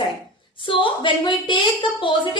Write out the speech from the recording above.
So when we take the positive